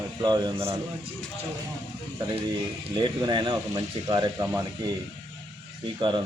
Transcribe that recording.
విప్లవ వందనాలు. సరే, ఇది లేటుగానైనా ఒక మంచి కార్యక్రమానికి శ్రీకారం.